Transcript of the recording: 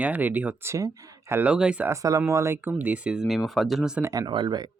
Ready হচ্ছে। Hello guys, আসসালামু আলাইকুম। This is me Mofazzal Hossain and well.